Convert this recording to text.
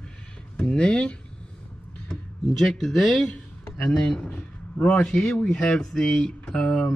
In there, injector there, and then right here we have the